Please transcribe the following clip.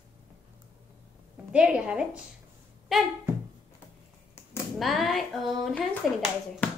There you have it. Done. My own hand sanitizer.